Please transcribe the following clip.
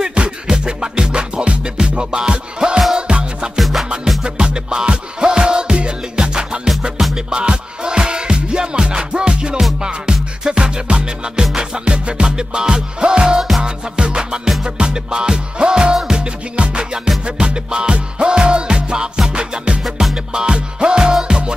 Everybody run, come the people ball. Oh, dance a fi ram and everybody ball. Oh, Bailey a chat and everybody ball. Yeah man, I'm working out, man. Say such a man in the place and everybody ball. Oh, dance a fi ram and everybody ball. Oh, rhythm king a play and everybody ball. Oh, like pops a play and everybody ball. Oh, come on.